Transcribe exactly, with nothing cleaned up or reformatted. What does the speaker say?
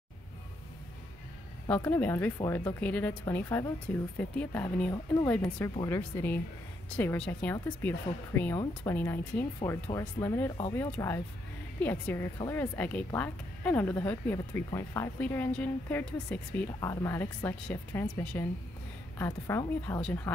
Welcome to Boundary Ford, located at twenty-five oh two fiftieth Avenue in the Lloydminster Border City. Today we're checking out this beautiful pre-owned twenty nineteen Ford Taurus Limited all-wheel drive. The exterior color is agate black, and under the hood we have a three point five liter engine paired to a six-speed automatic select shift transmission. At the front we have halogen high.